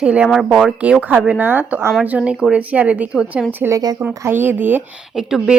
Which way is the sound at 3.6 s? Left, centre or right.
Right.